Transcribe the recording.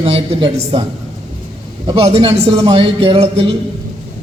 നയത്തിന്റെ അടിസ്ഥാനം. അപ്പോൾ അതിനനുസൃതമായി കേരളത്തിൽ